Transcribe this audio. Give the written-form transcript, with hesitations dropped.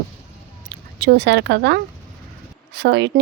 చూసారు కదా. సో.